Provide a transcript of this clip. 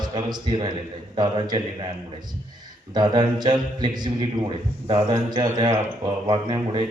राजकारण स्थिर राहिलेलं आहे दादांच्या निर्णयांमुळेच, दादांच्या फ्लेक्झिबिलिटीमुळे, दादांच्या त्या वागण्यामुळे.